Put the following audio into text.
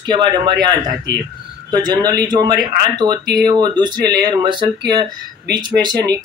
उसके बाद हमारी आंत आती है। तो जनरली जो हमारी आंत होती है वो दूसरे लेयर मसल के बीच में से।